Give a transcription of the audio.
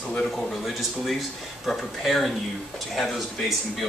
Political, religious beliefs, but preparing you to have those debates and be